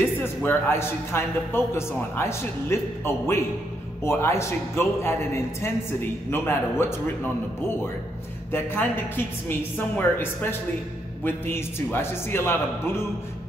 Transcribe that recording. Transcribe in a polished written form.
This is where I should kind of focus on. I should lift a weight, or I should go at an intensity, no matter what's written on the board, that kind of keeps me somewhere, especially with these two. I should see a lot of blue.